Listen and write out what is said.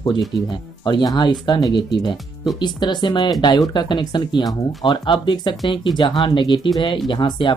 Positive है और यहाँ इसका नेगेटिव है। तो इस तरह से मैं डायोड का कनेक्शन किया हूँ और अब देख सकते हैं कि जहाँ नेगेटिव है यहाँ से।